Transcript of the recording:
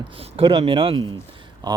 그러면은.